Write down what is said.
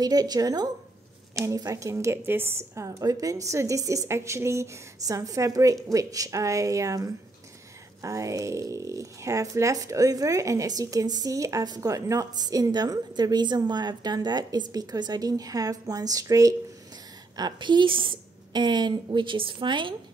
Journal, and if I can get this open. So this is actually some fabric which I have left over, and as you can see, I've got knots in them. The reason why I've done that is because I didn't have one straight piece, and which is fine.